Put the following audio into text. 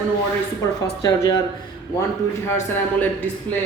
ওয়াটের super fast charger, 120 হার্টজের AMOLED display.